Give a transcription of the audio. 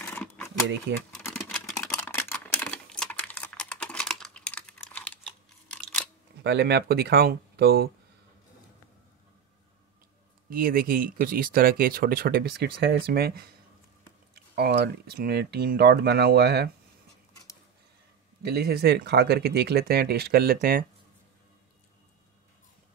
ये देखिए, पहले मैं आपको दिखाऊं तो ये देखिए कुछ इस तरह के छोटे छोटे बिस्किट्स हैं इसमें, और इसमें 3 डॉट बना हुआ है। जल्दी से इसे खा करके देख लेते हैं, टेस्ट कर लेते हैं।